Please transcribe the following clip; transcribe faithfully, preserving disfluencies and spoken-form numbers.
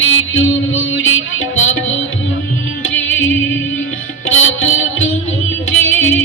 করি পাপ পুঞ্জে তপ তুঞ্জে।